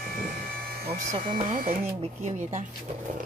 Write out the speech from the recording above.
Ủa sao cái máy tự nhiên bị kêu vậy ta?